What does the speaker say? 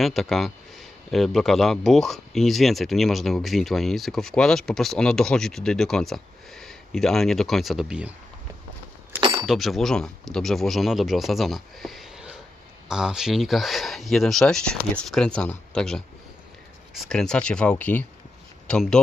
Taka blokada, buch i nic więcej. Tu nie ma żadnego gwintu ani nic, tylko wkładasz, po prostu ona dochodzi tutaj do końca. Idealnie do końca dobija. Dobrze włożona, dobrze włożona, dobrze osadzona. A w silnikach 1.6 jest wkręcana. Także skręcacie wałki tą.